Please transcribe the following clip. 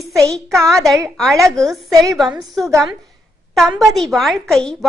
இசை, காதல், அழகு, செல்வம், சுகம், தம்பதி வாழ்க்கை,